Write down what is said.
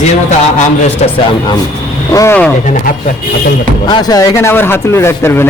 এর মতো আর্মরেস্ট আছে, আম। ও। এখানে হাত রাখতে পারবেন। আচ্ছা, এখানে আবার হাত তুলে রাখতে পারবেন।